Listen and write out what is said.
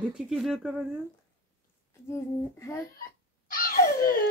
كي كيدير الكروكوديل؟ كيدير هاك.